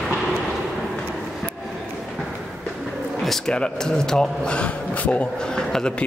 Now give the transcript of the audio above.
Let's get up to the top before other people.